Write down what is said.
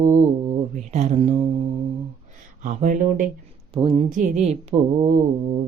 വിടർന്നു, അവളുടെ പുഞ്ചിരിപ്പൂ.